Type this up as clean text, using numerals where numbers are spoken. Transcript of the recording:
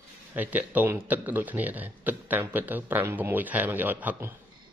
ហើយតាក់ទងទឹកក៏ដូចគ្នាដែរទឹកតាមពិតទៅ5 6ខែមកគេឲ្យផឹក។